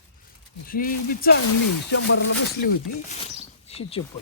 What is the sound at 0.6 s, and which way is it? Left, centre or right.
Speech, left.